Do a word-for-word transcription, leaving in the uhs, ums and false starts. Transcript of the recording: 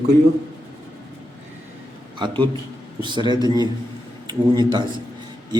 А тут усередині у унітазі. І